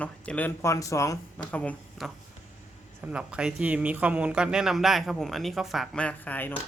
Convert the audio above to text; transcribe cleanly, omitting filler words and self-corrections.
เนาะเจริญพร2นะครับผมเนาะ สำหรับใครที่มีข้อมูลก็แนะนำได้ครับผมอันนี้เขาฝากมาขายเนาะ